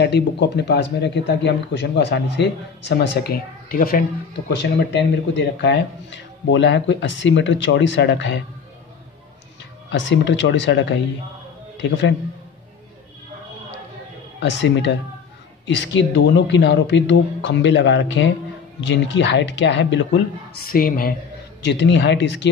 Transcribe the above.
Book को अपने पास में रखें ताकि हम क्वेश्चन को आसानी से समझ सकें। ठीक है फ्रेंड, तो क्वेश्चन नंबर 10 मेरे को दे रखा है, बोला है कोई 80 मीटर चौड़ी सड़क है, 80 मीटर चौड़ी सड़क है ये। ठीक है फ्रेंड, 80 मीटर, इसके दोनों किनारों पे दो खंभे लगा रखे हैं जिनकी हाइट क्या है, बिल्कुल सेम है। जितनी हाइट इसकी।